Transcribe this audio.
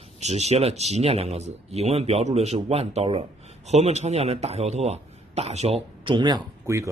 只写了纪念两个字，英文标注的是 $1。和我们常见的大小头啊，大小、重量、规格。